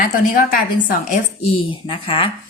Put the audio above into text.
ตัวนี้ก็กลายเป็น 2 Fe นะคะ